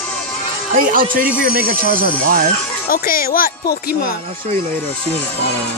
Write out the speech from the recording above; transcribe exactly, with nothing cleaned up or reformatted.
Hey, I'll trade you for your Mega Charizard Y. Okay, what Pokemon? Hold on, I'll show you later as soon as it's battle.